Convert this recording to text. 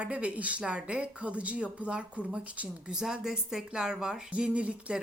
Ve işlerde kalıcı yapılar kurmak için güzel destekler var. Yeniliklere